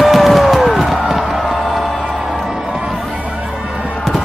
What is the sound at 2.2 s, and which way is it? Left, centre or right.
Music, centre.